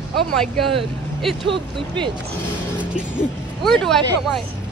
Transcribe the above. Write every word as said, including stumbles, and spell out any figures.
Oh my god, it totally fits. Where do I put my...